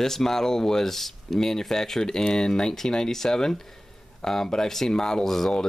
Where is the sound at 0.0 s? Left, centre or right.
Centre.